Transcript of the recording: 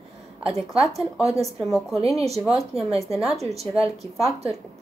Adekvatan odnos prema okolini i životinjama je iznenađujuće veliki faktor u